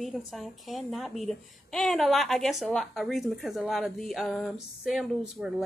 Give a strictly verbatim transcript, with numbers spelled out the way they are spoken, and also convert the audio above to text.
Beat them, son. Cannot beat them. And a lot, I guess a lot, a reason because a lot of the um, sandals were